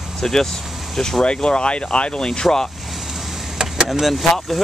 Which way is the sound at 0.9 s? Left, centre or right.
Centre.